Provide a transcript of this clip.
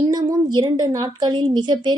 இன்னமும் 2 நாட்களில் மிகப்பெரிய.